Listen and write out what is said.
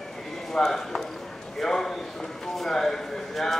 Il linguaggio che ogni struttura impermeabile.